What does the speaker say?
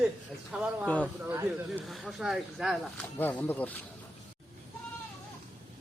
বন্ধ কর।